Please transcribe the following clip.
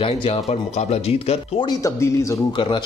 Giants यहां पर मुकाबला जीतकर थोड़ी तब्दीली जरूर करना।